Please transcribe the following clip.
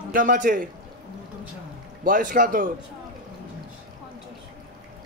নাম আছে? বয়স কত?